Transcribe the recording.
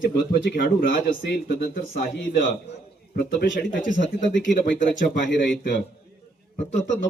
महत्वाचे खेळाडू राज असेल, त्यानंतर साहिल, प्रथमेश आणि त्याची साथीदार देखील मैदानाच्या बाहेर आहेत. परंतु आता.